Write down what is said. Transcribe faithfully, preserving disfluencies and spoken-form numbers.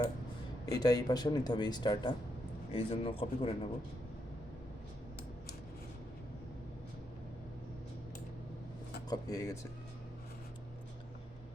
এটা এই পাশেও নিতে হবে, এই স্টারটা, এই জন্য কপি করে নেব। কপি হয়ে গেছে।